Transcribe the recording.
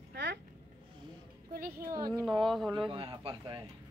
¿Ah? No, solo con esa pasta.